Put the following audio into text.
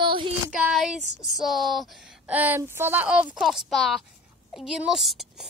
So here guys, so for that over crossbar, you must